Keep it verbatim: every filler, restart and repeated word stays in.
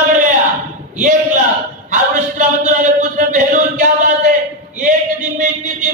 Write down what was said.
बढ़ गया, एक लाख। हारून रशीद रहमतुल्लाह अलैह पूछ रहे, बहलोल क्या बात है, एक दिन में इतनी।